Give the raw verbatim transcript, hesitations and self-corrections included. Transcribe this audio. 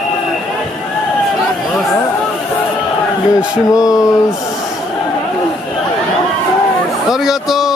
お願いします。ありがとう。